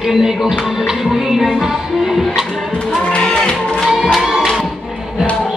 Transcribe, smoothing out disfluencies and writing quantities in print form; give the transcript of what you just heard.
And they gon' come between us.